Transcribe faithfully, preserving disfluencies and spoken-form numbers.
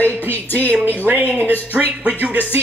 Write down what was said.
A P D and me laying in the street for you to see.